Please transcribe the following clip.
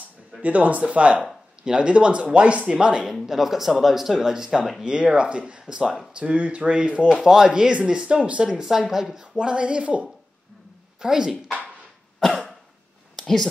They're the ones that fail. You know, they're the ones that waste their money. And I've got some of those too. And they just come year after, it's like 2, 3, 4, 5 years, and they're still sitting the same paper. What are they there for? Crazy. Here's the